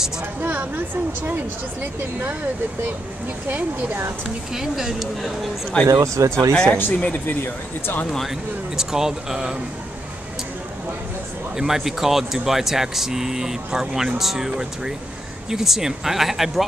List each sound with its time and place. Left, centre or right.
0.4 s speech: right
1.8 s speech: right
3.4 s speech: right
4.6 s speech: centre
5.7 s speech: left
6.2 s speech: right
6.5 s speech: centre
6.9 s speech: left
8.7 s speech: centre
11.5 s speech: centre